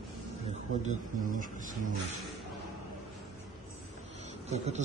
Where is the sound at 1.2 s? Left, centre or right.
Right.